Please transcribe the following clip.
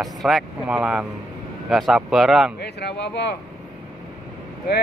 Srek malahan. Gak sabaran. Wis ra apa-apa.